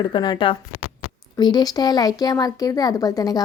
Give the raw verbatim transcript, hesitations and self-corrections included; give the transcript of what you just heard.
കൊടുക്കണം കേട്ടോ. വീഡിയോ ഇഷ്ടമായാൽ ലൈക്ക് ചെയ്യാൻ മറക്കരുത്. അതുപോലെ തന്നെ.